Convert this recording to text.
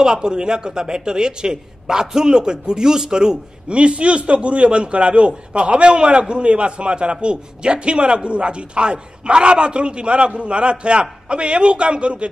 વાપરવું, એના કરતાં બેટર એ છે બાથરૂમનો કોઈ ગુડ યુઝ કરું. મિસયુઝ તો ગુરુએ બંધ કરાવ્યો, પણ હવે હું મારા ગુરુને એવા સમાચાર આપું જેથી મારા ગુરુ રાજી થાય. મારા બાથરૂમથી મારા ગુરુ નારાજ થયા, હવે એવું કામ કરું કે.